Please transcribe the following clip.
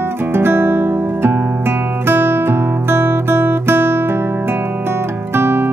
(no speech)